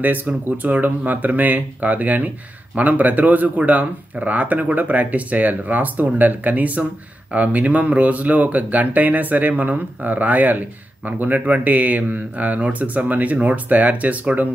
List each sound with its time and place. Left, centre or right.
0.0 s speech: right